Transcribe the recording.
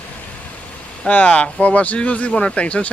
হ্যাঁ, প্রবাসী জীবনের টেনশন।